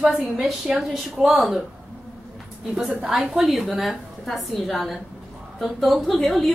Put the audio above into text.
Tipo assim, mexendo, gesticulando. E você tá encolhido, né? Você tá assim já, né? Então, tanto ler o livro.